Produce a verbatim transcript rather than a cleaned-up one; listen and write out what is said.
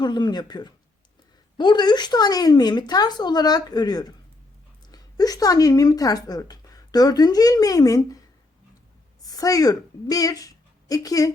Kurulumunu yapıyorum. Burada üç tane ilmeğimi ters olarak örüyorum. üç tane ilmeğimi ters ördüm. Dördüncü ilmeğimin sayıyorum. bir, iki,